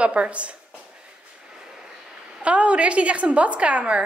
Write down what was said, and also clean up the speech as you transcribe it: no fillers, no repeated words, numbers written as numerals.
Apart. Oh, er is niet echt een badkamer.